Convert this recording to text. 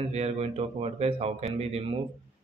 We are going to talk about guys how can we remove